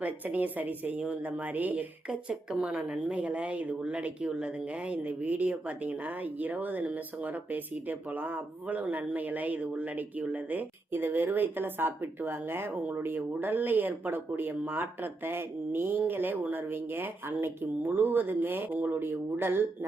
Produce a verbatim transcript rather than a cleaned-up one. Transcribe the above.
பிரச்சனையை சரி செய்யும். இந்த மாதிரி எக்கச்சக்கமான நன்மைகளை இது உள்ளடக்கி உள்ளதுங்க. இந்த வீடியோ பார்த்தீங்கன்னா இருபது நிமிஷம் வரை பேசிக்கிட்டே போகலாம். அவ்வளவு நன்மைகளை இது உள்ளடக்கி உள்ளது. இதை வெறும் வயிற்றுல சாப்பிட்டு வாங்க, உங்களுடைய உடல்ல ஏற்படக்கூடிய மாற்றத்தை நீங்களே உணர்வீங்க. அன்னைக்கு முழுவதுமே உங்களுடைய உடல்.